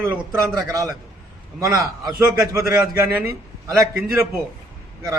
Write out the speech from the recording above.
ఉత్తరాంధ్రకు రాలేదు. మన అశోక్ గజపతిరాజు కానీ అని, అలా కింజరపు.